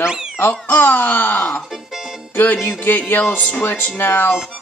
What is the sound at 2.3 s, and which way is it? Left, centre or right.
Music, left.